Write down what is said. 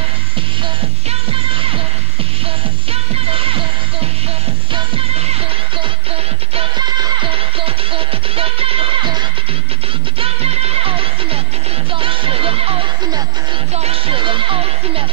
Ultimate seduction, ultimate seduction, ultimate.